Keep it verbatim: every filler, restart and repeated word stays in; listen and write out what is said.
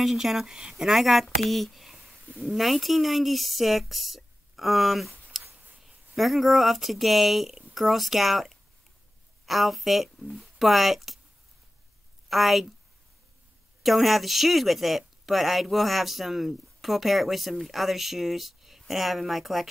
Channel, and I got the nineteen ninety-six um, American Girl of Today Girl Scout outfit, but I don't have the shoes with it, but I will have some, we'll pair it with some other shoes that I have in my collection.